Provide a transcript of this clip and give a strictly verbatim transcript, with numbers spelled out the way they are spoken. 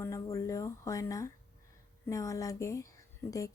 না বললেও হয় না, নেওয়া লাগে। দেখ।